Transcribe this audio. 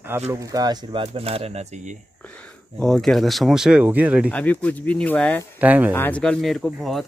आप लोगों का आशीर्वाद बना रहना चाहिए। और क्या कहते हैं, समोसे हो गया रेडी? अभी कुछ भी नहीं हुआ है, टाइम है। आजकल मेरे को बहुत।